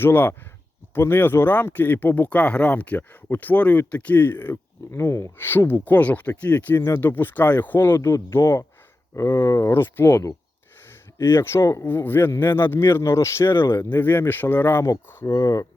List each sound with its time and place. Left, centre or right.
0.0 s speech: left
4.9 s speech: left
6.7 s speech: left
7.0 s speech: left
11.3 s speech: left
13.0 s speech: left
15.3 s speech: left